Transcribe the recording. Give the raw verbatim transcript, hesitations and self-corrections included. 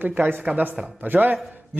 Clicar e se cadastrar, tá joia?